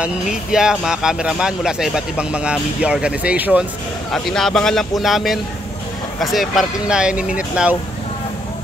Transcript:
Media, mga cameraman mula sa iba't ibang mga media organizations. At inaabangan lang po namin kasi parting na any minute now.